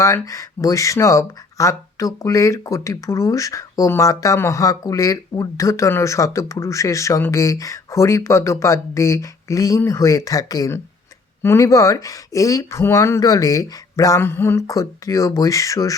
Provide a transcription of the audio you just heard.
বৈষ্ণব আত্মকুলের কোটিপুরুষ ও মাতা মহাকুলের ঊর্ধ্বতন শতপুরুষের সঙ্গে হরিপদপাদ্যে লীন হয়ে থাকেন। মুনিবর, এই ভূমণ্ডলে ব্রাহ্মণ, ক্ষত্রিয়, বৈশ্য,